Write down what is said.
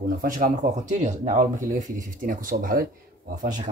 Functionka marka waa continuous dhinac walba markii laga fiiriyo, 15 ay kusoo baxday waa functionka.